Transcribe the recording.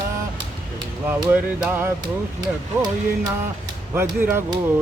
Deva Varada Krishna Koyna Bhadra.